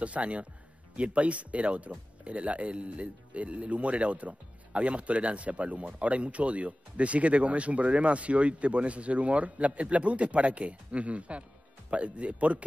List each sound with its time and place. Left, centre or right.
0.0 s speech: right